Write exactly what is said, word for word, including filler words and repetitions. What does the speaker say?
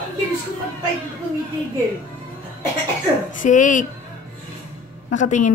Ang bilis ko mag-type, tumitigil. Sake. Nakatingin.